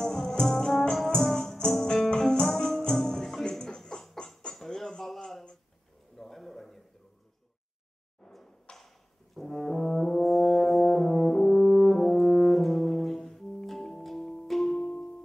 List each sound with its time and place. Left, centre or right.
0.0 s music: centre
4.6 s a sound: centre
8.2 s a sound: centre
8.7 s brass instrument: centre
13.2 s music: centre
13.7 s music: centre